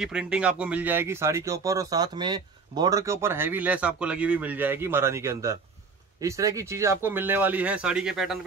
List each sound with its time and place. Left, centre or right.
0.0 s speech: centre